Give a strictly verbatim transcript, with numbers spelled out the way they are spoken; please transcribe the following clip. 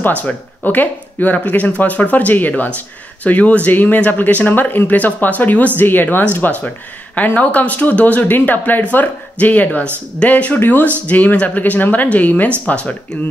Password. Okay, your application password for J E E Advanced. So use J E E Mains application number in place of password, use J E E Advanced password. And now comes to those who didn't apply for J E E Advanced. They should use J E E Mains application number and J E E Mains password. In